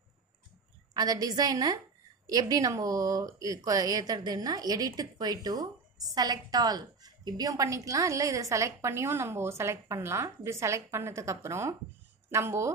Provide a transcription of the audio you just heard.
அந்த டிசைனை எப்படி நம்ம ஏற்றுறதுன்னா, எடிட்டுக்கு போயிட்டு செலக்ட் ஆல் இப்படியும் பண்ணிக்கலாம், இல்லை இதை செலக்ட் பண்ணியும் நம்ம செலக்ட் பண்ணலாம். இப்படி செலக்ட் பண்ணதுக்கப்புறம் நம்ம